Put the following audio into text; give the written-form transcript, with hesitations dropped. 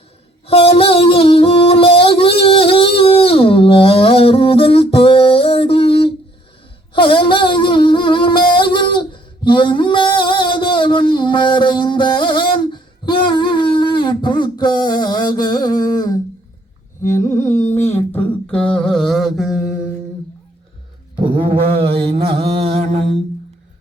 அலையும் உலகில் ஆறுதல் தேடி, அலையும் உலகில் என்னாதவன் மறைந்தான் என் மீட்புக்காக, என் மீட்புக்காக. பூவாய் நானும்.